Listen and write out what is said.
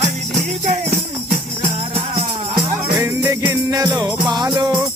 వెండి గిన్నెలో పాలు.